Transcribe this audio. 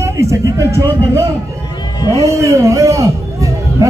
Y se quita el short, ¿verdad? Obvio, ahí va.